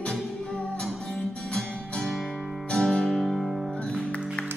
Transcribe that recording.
Yeah.